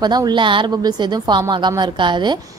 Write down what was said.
அப்போ தான் உள்ள ஏர் பபிள்ஸ் எதுவும் ஃபார்ம் ஆகாமல் இருக்காது.